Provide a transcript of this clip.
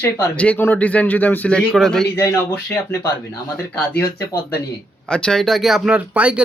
পারবেন। যে কোনো ডিজাইন যদি আমি সিলেক্ট করে দিই, ডিজাইন অবশ্যই আপনি পারবেন। আমাদের কাজই হচ্ছে পর্দা নিয়ে। আচ্ছা, এটা কি আপনার পাইকারি?